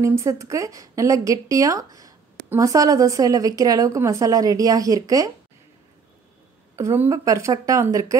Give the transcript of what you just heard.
நிமிஷத்துக்கு நல்லா கெட்டியாக மசாலா தோசையில் வைக்கிற அளவுக்கு மசாலா ரெடியாகியிருக்கு. ரொம்ப பர்ஃபெக்டாக வந்திருக்கு.